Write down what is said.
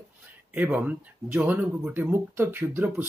ଏବଂ ଯୋହନଙ୍କୁ ଗୋଟେ ମୁକ୍ତ କ୍ଷୁଦ୍ର।